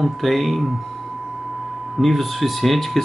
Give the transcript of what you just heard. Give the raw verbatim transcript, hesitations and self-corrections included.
Tem nível suficiente que.